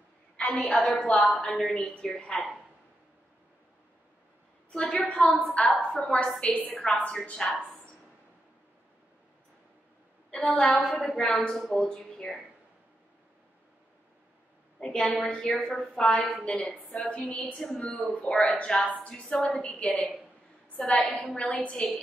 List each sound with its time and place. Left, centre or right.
0.4 s a woman's voice: left
5.0 s a woman's voice: centre
10.3 s a woman's voice: centre
14.8 s a woman's voice: centre
15.6 s a woman's voice: centre
16.4 s a woman's voice: centre
17.3 s a woman's voice: centre
18.1 s a woman's voice: centre